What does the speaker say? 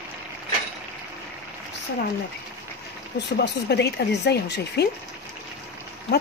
الصلاة على النبي. بصوا بقى الصوص بدأ يتقل إزاي اهو، شايفين؟ ما.